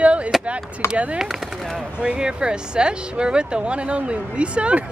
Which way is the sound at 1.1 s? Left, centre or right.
Centre.